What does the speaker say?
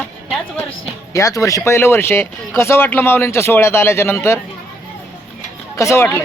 ह्याच वर्षी. याच वर्षी, पहिलं वर्ष आहे. कसं वाटलं माऊलींच्या सोहळ्यात आल्याच्या नंतर? कसं वाटलं?